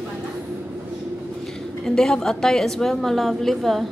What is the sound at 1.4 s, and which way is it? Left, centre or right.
A woman's voice, centre.